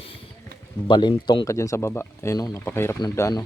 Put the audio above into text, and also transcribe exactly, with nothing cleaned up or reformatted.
Balintong ka dyan sa baba. Ayun oh, napakahirap ng daan oh.